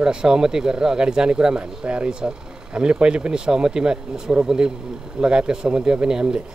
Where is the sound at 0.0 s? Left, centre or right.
Centre.